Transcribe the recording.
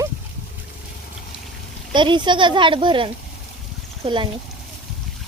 तर ही सगळं झाड भरण फुलांनी.